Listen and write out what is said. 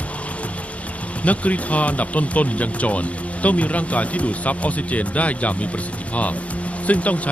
นักกรีฑาอันดับต้นๆอย่างจอห์นต้องมีร่างกายที่ดูดซับออกซิเจนได้อย่างมีประสิทธิภาพ ซึ่งต้องใช้